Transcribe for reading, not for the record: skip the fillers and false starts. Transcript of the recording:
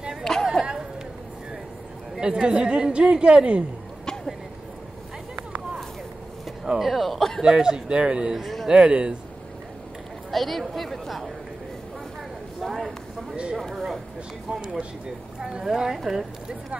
It's because you didn't drink any. I drink a lot. Oh. Ew. There it is. There it is. I need paper towel. Someone shut her up. She told me what she did. Yeah, I heard. This is